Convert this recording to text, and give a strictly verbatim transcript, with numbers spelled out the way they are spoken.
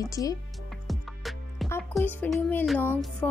लीजिए। आपको इस वीडियो में लॉन्ग फ्रॉक।